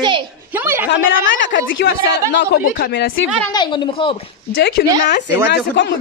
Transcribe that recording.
Cameraman akazi kiwe afise nako gukamera, sivyo? Mwarangaye ngo ndi umukobwa. Je ikintu nanse ko.